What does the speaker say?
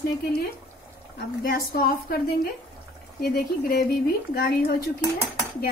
के लिए अब गैस को ऑफ कर देंगे। ये देखिए ग्रेवी भी गाढ़ी हो चुकी है।